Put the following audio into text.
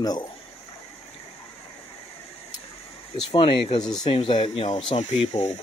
No. It's funny because it seems that, you know, some people